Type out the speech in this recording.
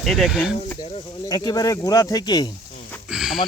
এই দেখেন, একেবারে গোড়া থেকে আমার।